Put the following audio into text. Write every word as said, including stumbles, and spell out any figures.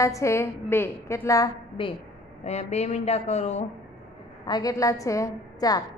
છે બે. કેટલા? બે. અહીંયા બે મીંડા કરો. આ કેટલા છે? ચાર.